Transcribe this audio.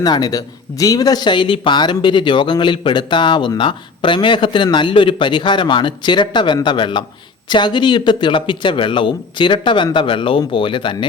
എന്നാണിത്. ജീവിതശൈലി പാരമ്പര്യ രോഗങ്ങളിൽ പെടുത്താവുന്ന പ്രമേഹത്തിന് നല്ലൊരു പരിഹാരമാണ് ചിരട്ട വെന്ത വെള്ളം. ചകിരിയിട്ട് തിളപ്പിച്ച വെള്ളവും ചിരട്ട വെന്ത വെള്ളവും പോലെ തന്നെ.